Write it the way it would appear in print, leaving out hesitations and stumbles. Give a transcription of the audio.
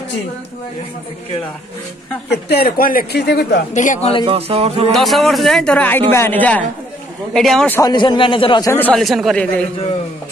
କେତେ କଣ ଲେଖିଛି ଦେଖୁ ତ। ଦେଖିବା କଣ ଲେଖିଛି। 10 ବର୍ଷ ଯାଏଁ ତୋର ଆଇଡି ବ୍ୟାନ୍। ଯା, ଏଠି ଆମର ସଲ୍ୟୁସନ ମ୍ୟାନେଜର ଅଛନ୍ତି, ସଲ୍ୟୁସନ କରେଇଦେବେ।